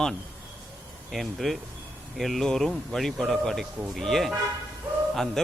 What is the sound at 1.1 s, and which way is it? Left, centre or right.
A man's voice, centre.